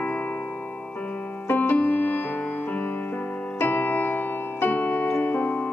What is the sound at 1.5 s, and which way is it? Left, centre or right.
Music, left.